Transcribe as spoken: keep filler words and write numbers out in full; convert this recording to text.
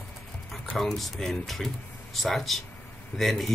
Accounts entry, search. Then.